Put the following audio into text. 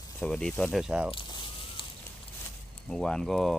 สวัสดีตอนเช้าๆเมื่อวานก็